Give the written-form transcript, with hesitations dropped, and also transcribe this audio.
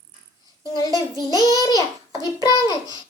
നിങ്ങളുടെ വിലയേറിയ അഭിപ്രായങ്ങൾ.